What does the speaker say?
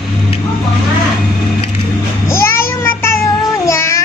Iya, ayo mata lulunya.